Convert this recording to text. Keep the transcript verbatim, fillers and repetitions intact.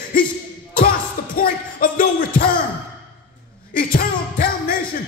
He's crossed the point of no return. Eternal damnation.